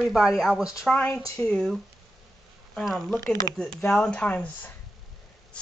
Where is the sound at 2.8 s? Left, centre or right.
Centre.